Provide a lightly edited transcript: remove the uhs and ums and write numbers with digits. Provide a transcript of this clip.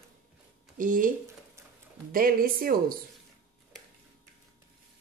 e delicioso.